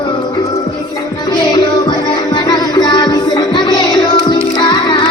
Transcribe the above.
विसरून गेलो वतन मनाचा, विसरून गेलो मित्राला.